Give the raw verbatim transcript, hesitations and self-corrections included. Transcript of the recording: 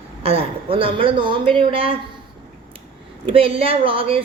അതാണ്. അപ്പോൾ നമ്മൾ നോമ്പിനിവിടെ ഇപ്പോൾ എല്ലാ വ്ളോഗേഴ്സും.